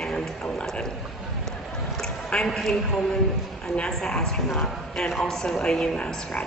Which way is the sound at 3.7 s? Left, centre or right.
Left.